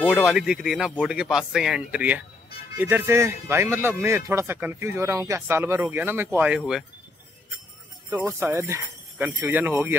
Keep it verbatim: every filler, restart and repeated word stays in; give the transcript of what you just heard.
Board वाली दिख रही है ना, बोर्ड के पास से ही एंट्री है इधर से। भाई मतलब मैं थोड़ा सा कंफ्यूज हो रहा हूँ कि साल भर हो गया ना मेरे को आए हुए, तो शायद कंफ्यूजन होगी।